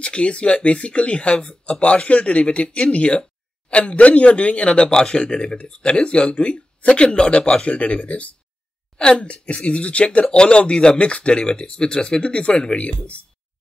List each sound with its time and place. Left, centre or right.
0.0 s speech: left